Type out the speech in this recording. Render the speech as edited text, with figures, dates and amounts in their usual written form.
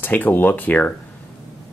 Take a look here.